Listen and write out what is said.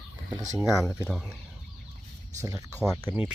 กำลังสิงามแล้วพี่น้อง สลัดคอร์ดก็มี